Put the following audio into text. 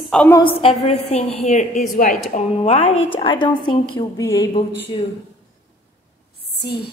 Almost everything here is white on white. I don't think you'll be able to see.